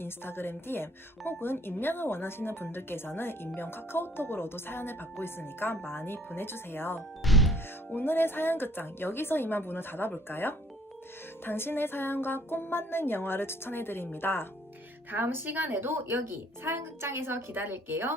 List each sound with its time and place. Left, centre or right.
0.0 s speech: left
7.3 s music: centre
7.9 s speech: left
15.1 s a woman's voice: right